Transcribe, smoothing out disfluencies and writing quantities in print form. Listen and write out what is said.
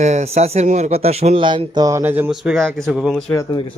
চাষির মুখের কথা শুনলাম তো অনেক যে মুসফিকা কিছু কইবো, মুসফিকা তুমি কিছু।